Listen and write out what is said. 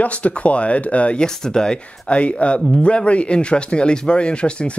Just acquired yesterday a very interesting, at least very interesting to